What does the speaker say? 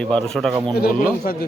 1200 টাকা মন বললো।